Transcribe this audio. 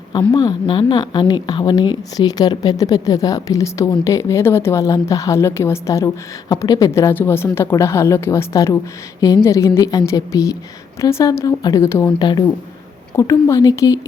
అమ్మ నాన్న అని అవని శ్రీకర్ పెద్ద పెద్దగా పిలుస్తూ ఉంటే వేదవతి వాళ్ళంతా హాల్లోకి వస్తారు. అప్పుడే పెద్దరాజు వసంత కూడా హాల్లోకి వస్తారు. ఏం జరిగింది అని చెప్పి ప్రసాదరావు అడుగుతూ ఉంటాడు. కుటుంబానికి.